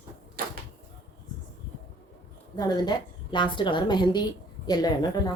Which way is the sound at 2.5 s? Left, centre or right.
Centre.